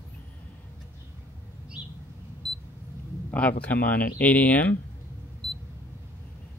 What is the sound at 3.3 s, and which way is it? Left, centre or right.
Speech, centre.